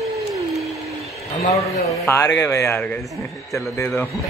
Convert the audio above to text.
हम आउट हो गए। हार गए भाई, हार गए। चलो दे दो।